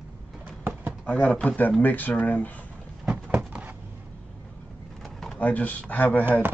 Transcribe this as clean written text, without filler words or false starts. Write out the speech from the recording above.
I got to put that mixer in. I just haven't had